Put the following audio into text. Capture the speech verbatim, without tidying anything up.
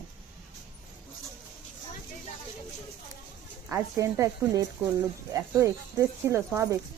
আজ ট্রেনটা একটু লেট করলো, এত এক্সপ্রেস ছিল, সব।